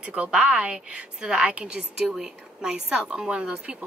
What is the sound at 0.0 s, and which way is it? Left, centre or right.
A woman's voice, right.